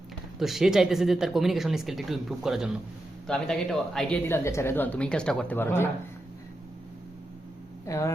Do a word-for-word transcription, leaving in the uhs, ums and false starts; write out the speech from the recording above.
তো সে চাইতেছে যে তার কমিউনিকেশন স্কিলটা একটু ইমপ্রুভ করার জন্য। তো আমি তাকে একটা আইডিয়া দিলাম যে আচ্ছা রেদওয়ান, তুমি এই কাজটা করতে পারো যে।